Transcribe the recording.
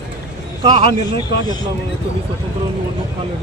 का हा निर्णय का घेतला तुम्ही स्वतंत्र निवडणूक का लढली?